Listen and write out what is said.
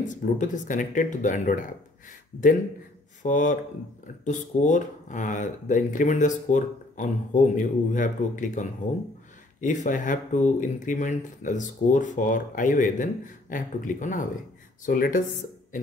Bluetooth is connected to the Android app. Then for to score the increment the score on home, you have to click on home. If I have to increment the score for iWay, then I have to click on iWay. So let us